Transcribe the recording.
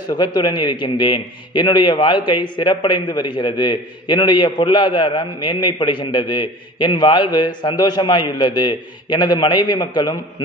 சுகத்துடன் இருக்கின்றேன். என்னுடைய வாழ்க்கை சிறப்படைந்து வருகிறது. என்னுடைய பொருளாதாரம் மேன்மைப்படுகின்றது. என் வாழ்வு சந்தோஷமாயுள்ளது. எனது மனைவி மக்களும்.